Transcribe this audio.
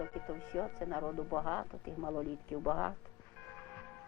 І то все, це народу багато, тих малолітків багато.